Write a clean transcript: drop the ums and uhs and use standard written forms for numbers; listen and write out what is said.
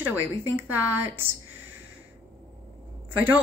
Away. We think that if I don't